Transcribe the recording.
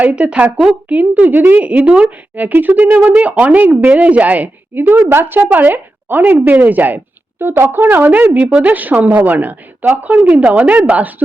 বাড়িতে থাকুক, কিন্তু যদি ইঁদুর কিছুদিনের মধ্যে অনেক বেড়ে যায়, ইঁদুর বাচ্চা পারে অনেক বেড়ে যায়, তো তখন আমাদের বিপদের সম্ভাবনা, তখন কিন্তু আমাদের বাস্তু।